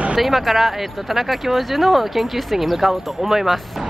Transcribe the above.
今から、田中教授の研究室に向かおうと思います。